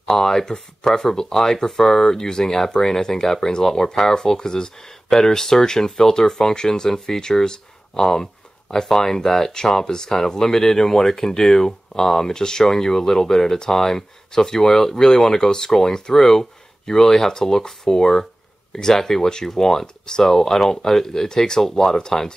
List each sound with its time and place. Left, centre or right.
0.1 s speech: centre